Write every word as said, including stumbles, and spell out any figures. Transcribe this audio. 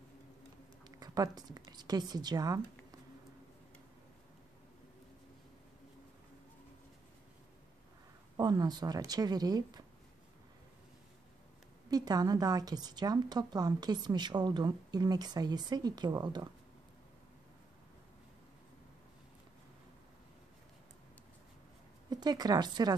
Kapat, keseceğim. Ondan sonra çevirip bir tane daha keseceğim. Toplam kesmiş olduğum ilmek sayısı iki oldu. Ve tekrar sıra.